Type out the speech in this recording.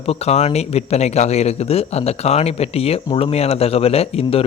காணி விற்பனைக்காக இருக்குது. அந்த காணி பற்றிய முழுமையான தகவலை இந்த ஒரு